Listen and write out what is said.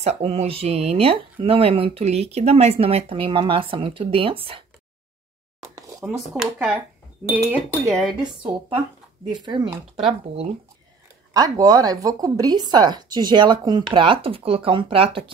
Homogênea, não é muito líquida, mas não é também uma massa muito densa. Vamos colocar meia colher de sopa de fermento para bolo. Agora, eu vou cobrir essa tigela com um prato, vou colocar um prato aqui.